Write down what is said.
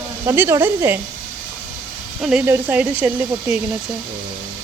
സന്ധി തുടരുതേ. ഉണ്ട്, ഇതിന്റെ ഒരു സൈഡ് ഷെല്ല് പൊട്ടിയിരിക്കുന്ന വെച്ചാൽ.